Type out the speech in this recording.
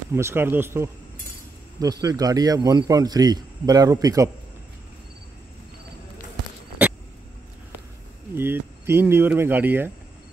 नमस्कार दोस्तों, एक गाड़ी है 1.3 बोलेरो पिकअप। ये 3 लीवर में गाड़ी है।